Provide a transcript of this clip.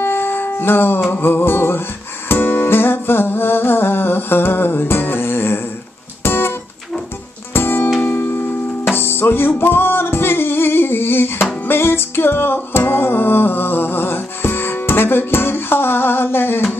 No, never, yeah. So you wanna be made secure, never give heartless.